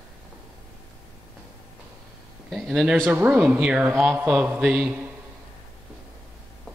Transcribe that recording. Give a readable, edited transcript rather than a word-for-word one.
Okay, and then there's a room here off of the